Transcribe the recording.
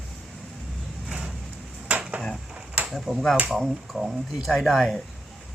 นะแล้วผมก็เอาของที่ใช้ได้